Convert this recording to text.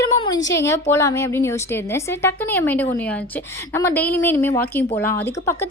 திரும்ப முடிஞ்சு எங்கேயாவது போகலாமே அப்படின்னு யோசிச்சிட்டே இருந்தேன். சரி, டக்குன்னு என் மைண்டை கொண்டு வந்துச்சு, நம்ம டெய்லியுமே இனிமேல் வாக்கிங் போகலாம், அதுக்கு பக்கத்து.